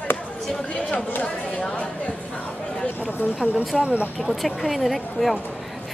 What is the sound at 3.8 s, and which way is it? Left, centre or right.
Speech, right.